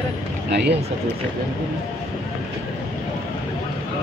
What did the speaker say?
Nah iya, satu-satu.